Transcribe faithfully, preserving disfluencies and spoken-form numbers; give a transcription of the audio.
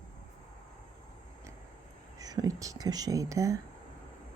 Şu iki köşeyi de.